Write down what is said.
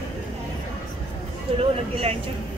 چلو ہن اگے لائن چ۔